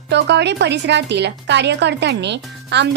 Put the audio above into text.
टोकावडे परिसरातील कार्यकर्त्यांनी आमदार.